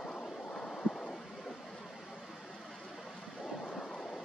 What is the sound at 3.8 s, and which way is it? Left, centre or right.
Vehicle, left.